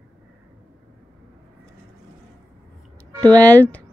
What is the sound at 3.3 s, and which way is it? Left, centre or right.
Speech, centre.